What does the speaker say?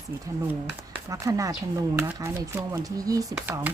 ศีธนู ลัคนาธนูนะคะ ในช่วงวันที่ 22